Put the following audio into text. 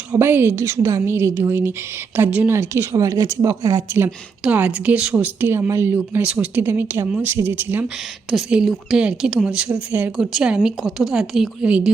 সবাই রেডি, শুধু আমিই রেডি হইনি, তার জন্য আর কি সবার কাছে বকা খাচ্ছিলাম। তো আজকের ষষ্ঠীর আমার লুক, মানে ষষ্ঠীতে আমি কেমন সেজেছিলাম, তো সেই লুকটাই আর কি তোমাদের সাথে শেয়ার করছি। আর আমি কত তাড়াতাড়ি করে রেডি।